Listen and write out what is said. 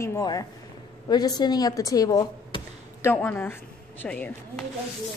Anymore. We're just sitting at the table. Don't want to show you.